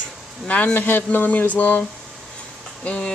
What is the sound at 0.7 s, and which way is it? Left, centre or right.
A woman's voice, left.